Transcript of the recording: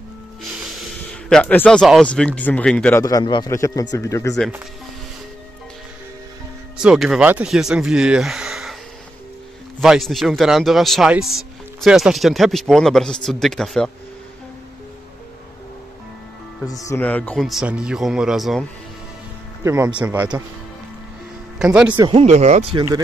Ja, es sah so aus wegen diesem Ring, der da dran war. Vielleicht hat man es im Video gesehen. So, gehen wir weiter. Hier ist irgendwie, weiß nicht, irgendein anderer Scheiß. Zuerst dachte ich an Teppichboden, aber das ist zu dick dafür. Das ist so eine Grundsanierung oder so. Gehen wir mal ein bisschen weiter. Kann sein, dass ihr Hunde hört hier in der Nähe.